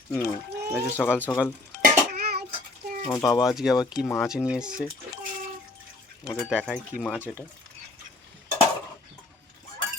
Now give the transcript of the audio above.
এই যে সকাল সকাল আমার বাবা আজকে আবার কি মাছ নিয়ে এসছে, আমাদের দেখায় কি মাছ এটা।